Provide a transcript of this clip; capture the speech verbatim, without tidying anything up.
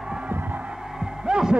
Merci.